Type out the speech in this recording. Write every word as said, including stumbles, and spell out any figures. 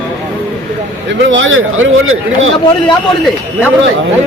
ഇവിടെ വായേ, അവര് പോലേ. ഞാൻ പോണില്ല, ഞാൻ പോണില്ലേ, ഞാൻ പോണില്ലേ.